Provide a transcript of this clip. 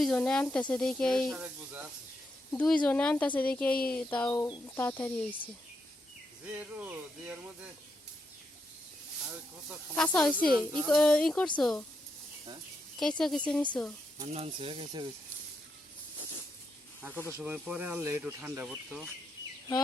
দুইজনে আনতেছে দেখে এই, দুইজনে আনতেছে দেখে এই তাও তাড়াতাড়ি হয়েছে। কাঁচা হয়েছে, ই করছো? কেঁচা কেঁচে নিছো? আর কত সময় পরে আনলে একটু ঠান্ডা পড়তো।